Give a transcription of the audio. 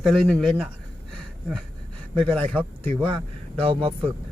ไปเลยหนึ่งเลนอ่ะ ไม่เป็นไรครับ ถือว่าเรามาฝึก